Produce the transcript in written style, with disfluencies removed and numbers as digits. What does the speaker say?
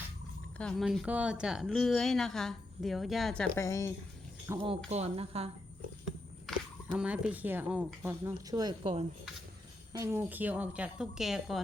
ค่ะมันก็จะเลื้อยนะคะ เดี๋ยวย่าจะไป เอาออกก่อนนะคะ เอาไม้ไปเขี่ยออกก่อนเนาะช่วยก่อน ให้งูเขียวออกจากตุ๊กแกก่อน